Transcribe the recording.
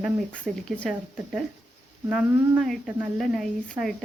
മിക്സിയിലേക്ക് ചേർത്തിട്ട് നന്നായിട്ട് നല്ല നൈസായിട്ട്.